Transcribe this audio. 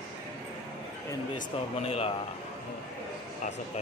NB Store Manila. Pasok tayo.